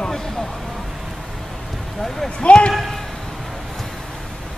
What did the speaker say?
Serbest. Gol!